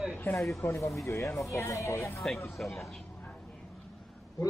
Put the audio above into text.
Can I record on video? Yeah, no problem for you. Thank you so much.